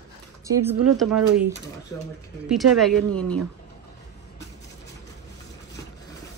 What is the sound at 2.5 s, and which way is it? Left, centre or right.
Speech, centre.